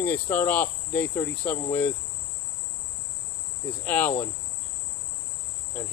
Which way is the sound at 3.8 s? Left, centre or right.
Centre.